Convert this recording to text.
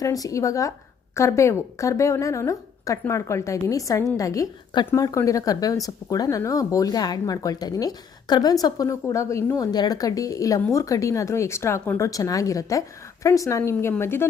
Friends, ಇವಾಗ ಕರ್ಬೇವನ್ನ ನಾನು cut ಮಾಡ್ಕೊಳ್ತಾ ಇದ್ದೀನಿ. ಸಣ್ಣದಾಗಿ ಕಟ್ ಮಾಡ್ಕೊಂಡಿರೋ ಕರ್ಬೇವಿನ ಸೊಪ್ಪು ಕೂಡ ನಾನು ಬೌಲ್ಗೆ ಆ್ಯಡ್ ಮಾಡ್ಕೊಳ್ತಾ ಇದ್ದೀನಿ. ಕರ್ಬೇವಿನ ಸೊಪ್ಪನ್ನು ಕೂಡ ಇನ್ನೂ ಒಂದೆರಡು ಕಡ್ಡಿ ಇಲ್ಲ ಮೂರು ಕಡ್ಡಿನಾದರೂ ಎಕ್ಸ್ಟ್ರಾ ಹಾಕ್ಕೊಂಡ್ರು ಚೆನ್ನಾಗಿರುತ್ತೆ. ಫ್ರೆಂಡ್ಸ್, ನಾನು ನಿಮಗೆ ಮಧ್ಯದಲ್ಲಿ.